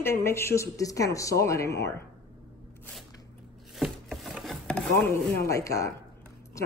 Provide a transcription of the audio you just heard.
They make shoes with this kind of sole anymore. Gummy, you know, like a.